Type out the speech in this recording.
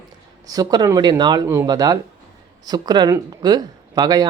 சுக்கிரனுடைய நாள் என்பதால் சுக்கிரனுக்கு பகையான.